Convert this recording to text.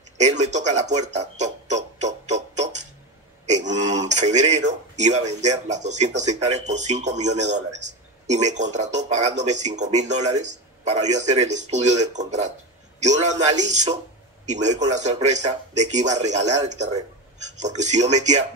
Él me toca la puerta, toc, toc, toc, toc, toc. En febrero iba a vender las 200 hectáreas por 5 millones de dólares. Y me contrató pagándome 5 mil dólares para yo hacer el estudio del contrato. Yo lo analizo y me doy con la sorpresa de que iba a regalar el terreno. Porque si yo metía